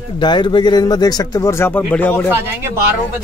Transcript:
2.5 रुपए की रेंज में देख सकते हो यहाँ पर बढ़िया बढ़िया आ जाएंगे 12 रुपए।